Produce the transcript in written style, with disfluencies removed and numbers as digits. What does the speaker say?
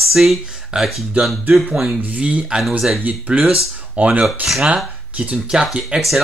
Qui donne 2 points de vie à nos alliés de plus. On a Cran, qui est une carte qui est excellente.